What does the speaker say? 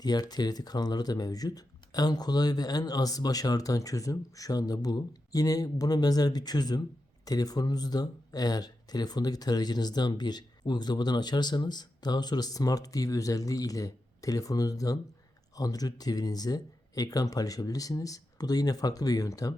Diğer TRT kanalları da mevcut. En kolay ve en az baş ağrıtan çözüm şu anda bu. Yine buna benzer bir çözüm telefonunuzda eğer telefondaki tarayıcınızdan bir uygulamadan açarsanız daha sonra Smart View özelliği ile telefonunuzdan Android TV'nize ekran paylaşabilirsiniz. Bu da yine farklı bir yöntem.